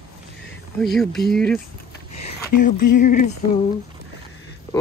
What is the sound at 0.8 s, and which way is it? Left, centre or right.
Speech, centre.